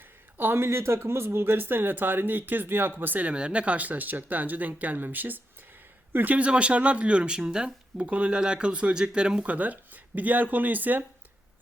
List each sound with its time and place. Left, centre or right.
0.3 s speech: right
3.3 s speech: right
6.4 s speech: right
8.0 s speech: right
9.5 s speech: right